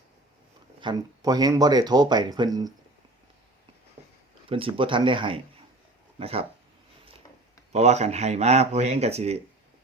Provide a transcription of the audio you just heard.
คันพ่อเฮงบ่ได้โทรไปเพิ่นสิบ่ทันได้ให้นะครับ เพราะว่าคันให้มาพ่อเฮงก็สิ